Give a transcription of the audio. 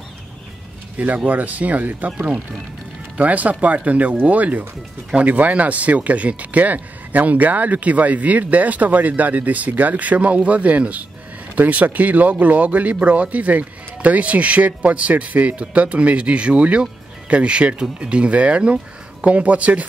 Ele agora assim, ó, ele está pronto. Então essa parte onde é o olho, onde vai nascer o que a gente quer, é um galho que vai vir desta variedade desse galho que chama uva Vênus. Então isso aqui logo logo ele brota e vem. Então esse enxerto pode ser feito tanto no mês de julho, que é o enxerto de inverno, como pode ser